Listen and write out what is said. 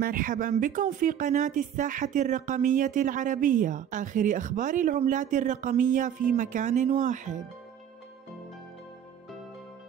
مرحبا بكم في قناة الساحة الرقمية العربية، آخر أخبار العملات الرقمية في مكان واحد.